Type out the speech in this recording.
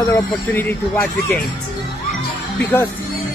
Opportunity to watch the game because.